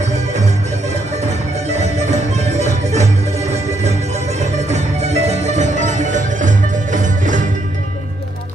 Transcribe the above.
(no speech)